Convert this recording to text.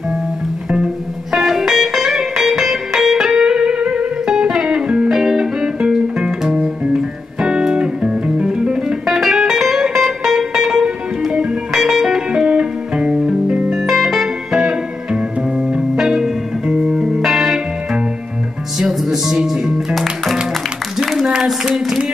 塩津真二。 Do not sing.